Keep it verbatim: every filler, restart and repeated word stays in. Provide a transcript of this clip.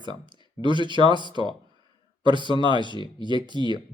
Дуже часто персонажі, які